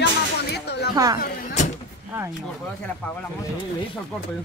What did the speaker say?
Más bonito, la Ajá. Ay, no, se le apagó la moto. Le hizo el corto.